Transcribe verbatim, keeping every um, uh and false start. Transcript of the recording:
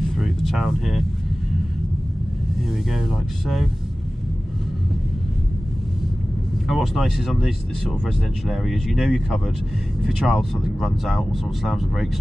Through the town here. Here we go, like so. And what's nice is on these, these sort of residential areas, you know you're covered. If your child, something runs out or someone slams the brakes.